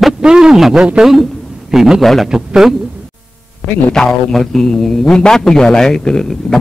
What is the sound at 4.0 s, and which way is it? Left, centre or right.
A man's voice, centre.